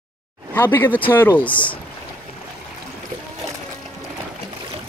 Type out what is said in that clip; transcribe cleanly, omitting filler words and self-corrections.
How big are the turtles?